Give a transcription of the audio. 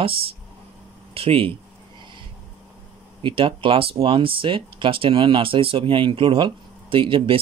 3। इटा क्लास 1 से क्लास 10 माने नर्सरी सब यहाँ इंक्लूड हल। तो ये।